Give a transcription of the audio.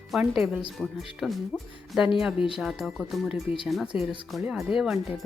1 table ಸ್ಪೂನಷ್ಟು ನೀವು ಧನಿಯಾ ಬೀಜ ಅಥವಾ ಕೊತ್ತಂಬರಿ ಬೀಜನ ಸೇರಿಸ್ಕೊಳ್ಳಿ. ಅದೇ 1 ಟೇಬಲ್.